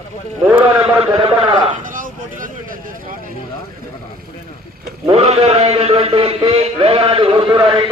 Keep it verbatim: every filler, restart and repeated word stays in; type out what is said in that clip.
మూడో నెంబర్ పెదకొనాల. మూడో పేరు అయినటువంటి వ్యక్తి వేగనాటి ఓసూరారెడ్డి.